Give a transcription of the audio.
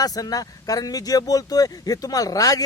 असेल ना, कारण मी जे बोलतोय हे तुम्हाला राग.